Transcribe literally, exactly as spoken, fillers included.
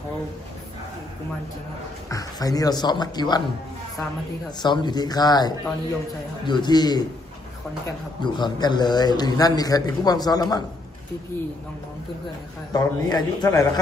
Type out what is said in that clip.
เขากุมารจริงครับ อ่ะไฟต์นี้เราซ้อมมากี่วัน สามอาทิตย์ครับ ซ้อมอยู่ที่ค่าย ตอนนี้ยงใจครับ อยู่ที่ ขอนแก่นครับ อยู่ขอนแก่นเลยอยู่นั่นมีใครเป็นผู้บังซ้อมแล้วมั้ง พี่ๆน้องๆเพื่อนๆในค่าย ตอนนี้อายุเท่าไหร่แล้วครับ